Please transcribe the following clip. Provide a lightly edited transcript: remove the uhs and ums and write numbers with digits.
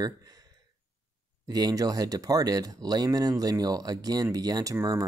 The angel had departed, Laman and Lemuel again began to murmur.